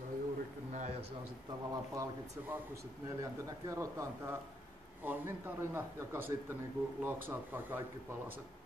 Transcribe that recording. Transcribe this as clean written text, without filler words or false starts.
Se on juurikin näin, ja se on sitten tavallaan palkitsevaa, kun sitten neljäntenä kerrotaan tämä Onnin tarina, joka sitten niin kuin loksauttaa kaikki palaset.